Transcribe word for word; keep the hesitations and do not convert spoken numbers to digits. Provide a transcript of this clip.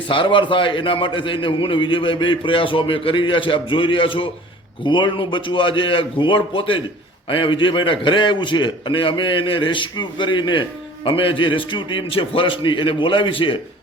સારવાર થાય એના માટે થઈને હું ને વિજયભાઈ બે પ્રયાસો અમે કરી રહ્યા છે. આપ જોઈ રહ્યા છો, ઘુવડનું બચ્ચું આજે ઘુવડ પોતે જ અહીંયા વિજયભાઈના ઘરે આવ્યું છે અને અમે એને રેસ્ક્યુ કરીને અમે જે રેસ્ક્યુ ટીમ છે ફોરેસ્ટની એને બોલાવી છે.